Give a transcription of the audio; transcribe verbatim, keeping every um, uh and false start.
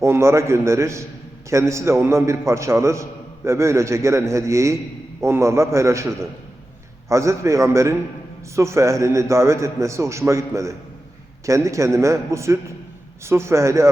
Onlara gönderir, kendisi de ondan bir parça alır ve böylece gelen hediyeyi onlarla paylaşırdı. Hazreti Peygamber'in Suffe ehlini davet etmesi hoşuma gitmedi. Kendi kendime bu süt Suffe ehli.